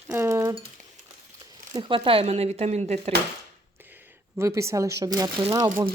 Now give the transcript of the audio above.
Не вистачає мене вітамін Д3. Виписали, щоб я пила.